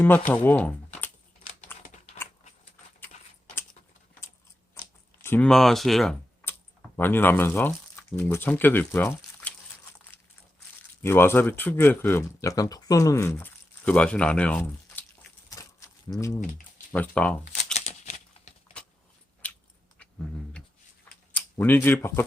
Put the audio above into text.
신맛하고 뒷맛이 많이 나면서 뭐 참깨도 있고요. 이 와사비 특유의 그 약간 톡 쏘는 그 맛이 나네요. 맛있다. 오니기리 바깥.